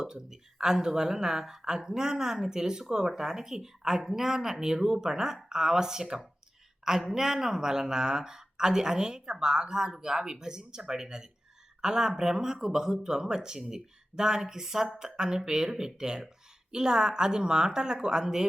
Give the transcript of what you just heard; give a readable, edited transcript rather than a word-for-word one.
అవుతుంది. అందువలన అజ్ఞానాన్ని తెలుసుకోవటానికి అజ్ఞాన నిరూపణ ఆవశ్యకం. అజ్ఞానం వలన అది అనేక భాగాలుగా విభజించబడినది. అలా బ్రహ్మకు బహుత్వం వచ్చింది. దానికి సత్ అని పేరు పెట్టారు. ఇలా అది మాటలకు అందే.